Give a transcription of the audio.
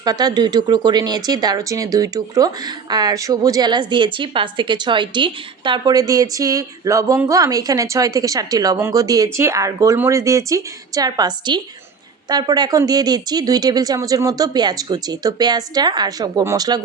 পাতা 2 টুকরো করে নিয়েছি, দারুচিনি 2 টুকরো, আর সবুজ এলাচ দিয়েছি 5 থেকে 6টি। তারপরে দিয়েছি লবঙ্গ, আমি এখানে 6 থেকে 7টি লবঙ্গ দিয়েছি, আর গোলমরিচ দিয়েছি 4-5টি। তারপরে এখন দিয়ে দিচ্ছি 2 টেবিল চামচের মতো পেঁয়াজ কুচি। তো পেঁয়াজটা আর সব মশলা।